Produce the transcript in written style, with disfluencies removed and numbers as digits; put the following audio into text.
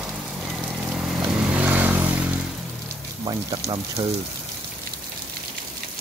បាញ់ទឹកដើមឈើ។